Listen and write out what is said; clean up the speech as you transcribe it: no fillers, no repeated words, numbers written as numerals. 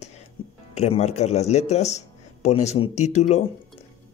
Remarcar las letras, pones un título.